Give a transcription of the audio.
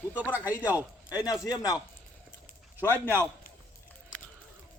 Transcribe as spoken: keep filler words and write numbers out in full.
তুই তো পরা খাই দাও। এই নাও, সিএম নাও, সোয়েব নাও।